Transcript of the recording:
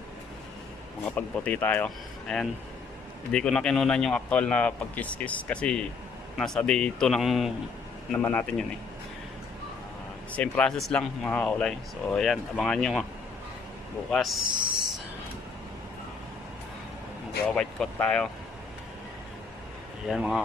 Mga pagputi tayo. Ayan. Hindi ko na kinunan yung actual na pagkiskis kasi nasa day 2 ng naman natin yun eh. Same process lang mga kakulay. So ayan, abangan nyo ha. Bukas mag white coat tayo. Ayan mga.